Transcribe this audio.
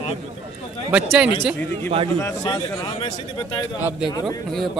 बच्चा है नीचे पाड़ी, आप देख रहे हो ये।